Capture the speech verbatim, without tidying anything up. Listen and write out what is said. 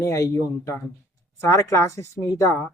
అయ్యి ఉంటాను. Sir classes మీద.